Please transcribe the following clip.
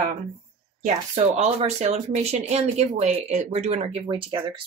Yeah, so all of our sale information and the giveaway, we're doing our giveaway together because